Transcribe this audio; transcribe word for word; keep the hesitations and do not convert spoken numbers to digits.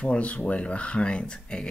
Falls well behind.